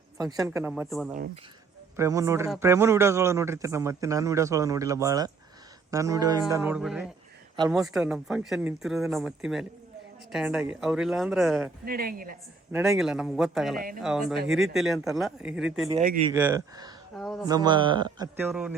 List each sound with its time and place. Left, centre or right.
0.2 s a man's voice: centre
11.9 s a woman's voice: right
12.7 s speech: centre
15.9 s a woman's voice: right
16.3 s a man's voice: centre
17.2 s speech: centre
17.4 s a man's voice: centre